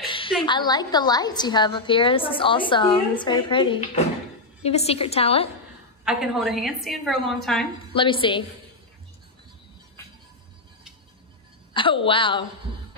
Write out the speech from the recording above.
Thank you. I like the lights you have up here. This is awesome. It's very pretty. You have a secret talent? I can hold a handstand for a long time. Let me see. Oh, wow.